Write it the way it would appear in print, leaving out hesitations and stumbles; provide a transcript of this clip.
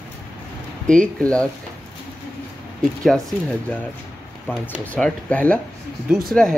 1,81,560 पहला। दूसरा है।